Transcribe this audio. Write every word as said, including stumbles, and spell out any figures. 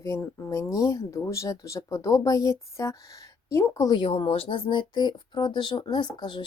Він мені дуже-дуже подобається. Інколи його можна знайти в продажу, не скажу,